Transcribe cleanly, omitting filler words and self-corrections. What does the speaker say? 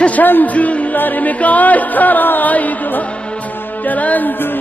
Keçən günlərimi qaytaraydılar, gələn gün.